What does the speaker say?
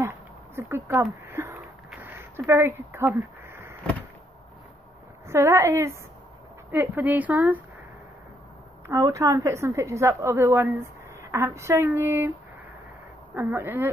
Yeah, it's a good gum. It's a very good gum. So that is it for these ones. I will try and put some pictures up of the ones I haven't shown you and what they look